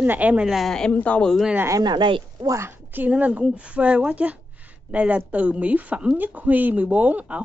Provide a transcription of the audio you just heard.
Là em này là em to bự này là em nào đây? Wow, khi nó lên cũng phê quá chứ. Đây là từ mỹ phẩm Nhất Huy 14 ở.